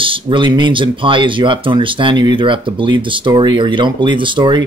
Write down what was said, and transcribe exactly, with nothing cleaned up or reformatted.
Really means in Pi is you have to understand you either have to believe the story or you don't believe the story.